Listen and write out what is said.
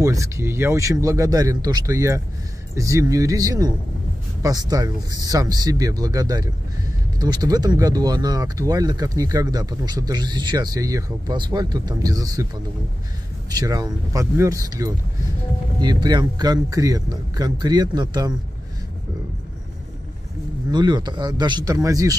Польские. Я очень благодарен то, что я зимнюю резину поставил, сам себе благодарен. Потому что в этом году она актуальна как никогда. Потому что даже сейчас я ехал по асфальту, там где засыпано, вчера он подмерз лед. И прям конкретно, конкретно там, ну, лед. Даже тормозишь.